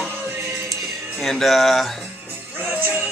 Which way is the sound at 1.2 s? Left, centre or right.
Centre.